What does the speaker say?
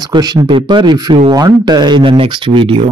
Question paper if you want in the next video.